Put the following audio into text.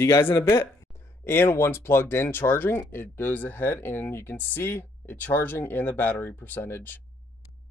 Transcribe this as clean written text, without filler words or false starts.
You guys in a bit. And once plugged in charging, it goes ahead and you can see it charging and the battery percentage.